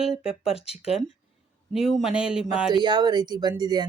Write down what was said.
Pepper chicken ನೀವು ಮನೆಯಲ್ಲಿ ಮಾಡಿ ಯಾವ ರೀತಿ ಬಂದಿದೆ.